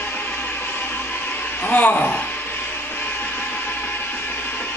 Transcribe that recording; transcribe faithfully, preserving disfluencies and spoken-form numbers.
Ah.